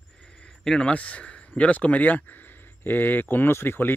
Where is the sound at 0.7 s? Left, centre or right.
Centre.